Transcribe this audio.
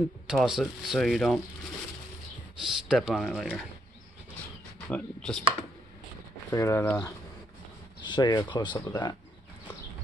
Toss it so you don't step on it later. But just figured I'd show you a close-up of that.